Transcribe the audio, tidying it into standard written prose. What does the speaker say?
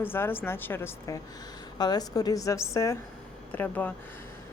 Зараз наче росте. Але, скоріш за все, треба.